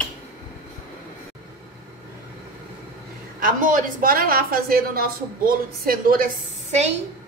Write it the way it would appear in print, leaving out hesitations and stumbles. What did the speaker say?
Amores, bora lá fazer o nosso bolo de cenoura sem